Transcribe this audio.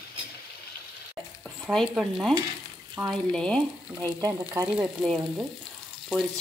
Fry பண்ண ஆயில்லையே லைட்டாக இந்த கறிவேப்பிலையை வந்து பொரிச்சு.